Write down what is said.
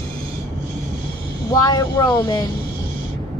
Wyatt Roman.